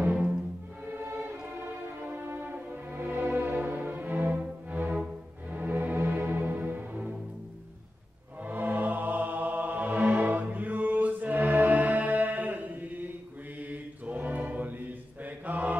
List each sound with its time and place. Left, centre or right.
0.8 s music: right
8.5 s music: right